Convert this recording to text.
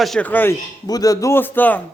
Ще хай буде доста.